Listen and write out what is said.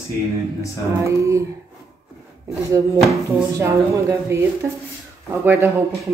Né, nessa... Aí eles montou já uma gaveta. Ó, o guarda-roupa.